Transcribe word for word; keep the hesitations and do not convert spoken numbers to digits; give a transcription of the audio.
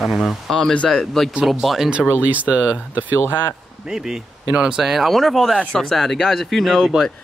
I don't know. Um, is that like the little button to release the, the fuel hat? Maybe. You know what I'm saying? I wonder if all that stuff's added. Guys, if you know, Maybe. But